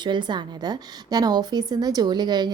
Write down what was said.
Visuals ആണിത്. ഞാൻ ഓഫീസിൽ നിന്ന് ജോലി കഴിഞ്ഞ്.